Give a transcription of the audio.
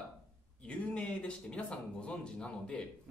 有名でして、皆さんご存知なので、